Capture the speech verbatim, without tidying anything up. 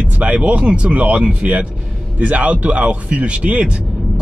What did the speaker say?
zwei Wochen zum Laden fährt, das Auto auch viel steht,